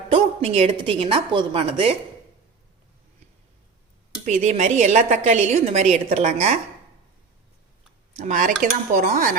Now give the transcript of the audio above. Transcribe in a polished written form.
மட்டும் நீங்கள் எடுத்துட்டிங்கன்னா போதுமானது. இப்போ இதே மாதிரி எல்லா தக்காளிலையும் இந்த மாதிரி எடுத்துடலாங்க. நம்ம அரைக்க தான் போகிறோம். அதனால்.